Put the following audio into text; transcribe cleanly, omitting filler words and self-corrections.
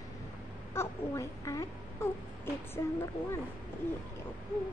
Oh, wait, oh, it's a little one.